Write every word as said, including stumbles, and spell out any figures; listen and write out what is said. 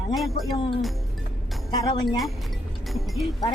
Ngayon po yung kaarawan niya. Para